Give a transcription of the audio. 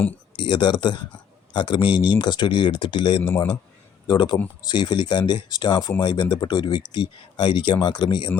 യഥാർത്ഥ ആക്രമിയെ ഇനിയും കസ്റ്റഡിയിൽ എടുത്തിട്ടില്ല എന്നുമാണ്. ഇതോടൊപ്പം സെയ്ഫ് അലി ഖാന്റെ സ്റ്റാഫുമായി ബന്ധപ്പെട്ട ഒരു വ്യക്തി ആയിരിക്കാം ആക്രമി എന്ന്.